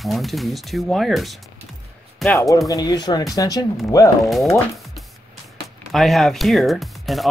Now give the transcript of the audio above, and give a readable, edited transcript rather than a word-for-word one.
Onto these two wires. Now, what are we going to use for an extension? Well, I have here an